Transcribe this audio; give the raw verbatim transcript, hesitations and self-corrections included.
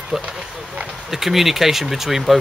But the communication between both.